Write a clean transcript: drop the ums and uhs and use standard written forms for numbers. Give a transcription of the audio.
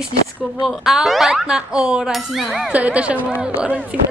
Diyos ko po, 4 na oras na. So, ito siya mga kaoransi.